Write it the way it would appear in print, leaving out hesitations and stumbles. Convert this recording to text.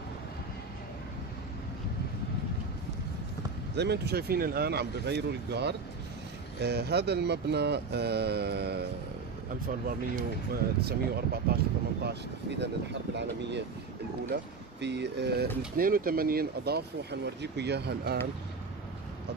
زي ما أنتم شايفين الآن عم بغيروا ال guard. هذا المبنى 1400 914 18 تخليدا للحرب العالمية الأولى. في ال 82 أضافوا، حنورجيكم إياها الآن.